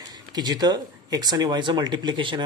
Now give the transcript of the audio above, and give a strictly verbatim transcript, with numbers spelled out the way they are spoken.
की जिथं एक्स आणि वायचं मल्टिप्लिकेशन.